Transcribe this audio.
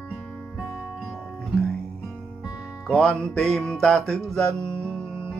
Một ngày con tim ta thức giấc.